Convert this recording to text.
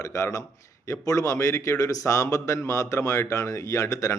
കാരണം എപ്പോഴും അമേരിക്കയുടെ ഒരു സാമന്തൻ മാത്രമായിട്ടാണ് ഈ അടുത്ത